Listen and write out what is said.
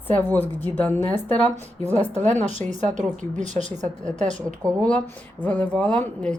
Це воск діда Нестера. І Властелена 60 років, більше 60 теж отколола, виливала.